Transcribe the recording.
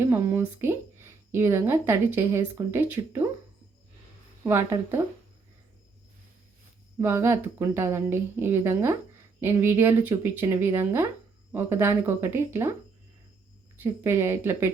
మమ్మూస్కి ఈ విధంగా తడి చేసేసుకుంటే చుట్టూ వాటర్తో బాగా అతుక్కుంటుందండి. ఈ విధంగా నేను వీడియోలో చూపించిన విధంగా ఒకదానికొకటి ఇట్లా.